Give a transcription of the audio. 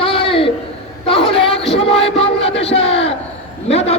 তাহলে এক সময় বাংলাদেশে মেধা।